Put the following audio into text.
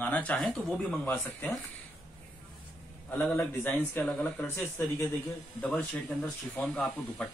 मंगाना चाहें तो वो भी मंगवा सकते हैं। अलग अलग डिजाइन के अलग अलग कलर से। इस तरीके देखिए डबल शेड के अंदर शिफॉन का आपको दुपट्टा।